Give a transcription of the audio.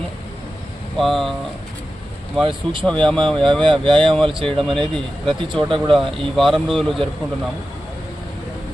వారి సూక్ష్మ వ్యాయామాలు చేయడం అనేది ప్రతి చోట కూడా ఈ వారం రోజులు జరుపుకుంటున్నాము.